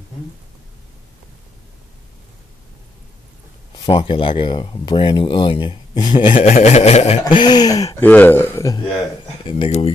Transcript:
Funky like a brand new onion. Yeah. Yeah. And nigga, we.